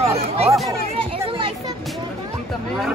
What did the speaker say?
Abajo.